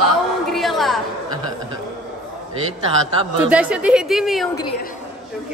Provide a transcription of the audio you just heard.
Ó a Hungria lá. Eita, tá bom. Tu deixa de rir de mim, Hungria.